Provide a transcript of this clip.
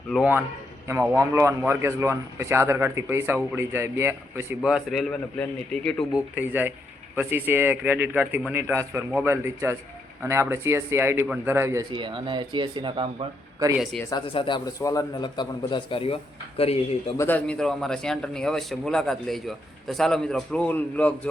Loan, એમાં home loan, mortgage loan, પછી આધાર કાર્ડથી પૈસા ઉપડી જાય, પછી બસ, રેલવે અને પ્લેનની ટિકિટો બુક થઈ જાય. પછી છે ક્રેડિટ કાર્ડથી money transfer, mobile recharge અને આપણે સીએસસી આઈડી પણ ધરાવીએ છીએ અને સીએસસીના કામ પણ કરીએ છીએ. સાથે સાથે આપણે સોલરને લગતા પણ બધા જ કાર્યો કરીએ છીએ. તો બધા જ મિત્રો અમારા સેન્ટરની અવશ્ય મુલાકાત લેજો. તો ચાલો મિત્રો, ફૂલ બ્લોગ.